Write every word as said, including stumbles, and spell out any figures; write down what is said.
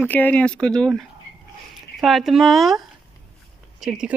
कह रही हैं उसको दो। फातिमा चलती।